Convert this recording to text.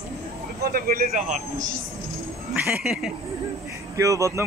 কথা কইলে আমার কেউ বদনাম।